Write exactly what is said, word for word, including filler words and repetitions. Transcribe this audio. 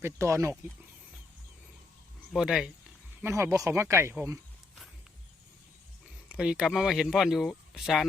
ไปต่อนก บ่ได้ มันหอดบ่เขามาไก่ผม พอดีกลับมามาเห็นพ่อนอยู่สระ